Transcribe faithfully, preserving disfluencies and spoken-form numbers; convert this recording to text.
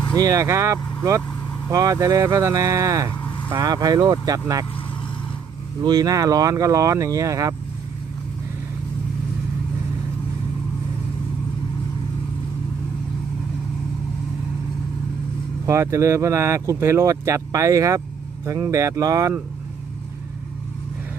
นี่แหละครับรถพอเจริญพัฒนา ป่าไพโรจน์จัดหนัก ลุยหน้าร้อนก็ร้อนอย่างเงี้ยครับ พอเจริญพัฒนาคุณไพโรจน์จัดไปครับทั้งแดดร้อน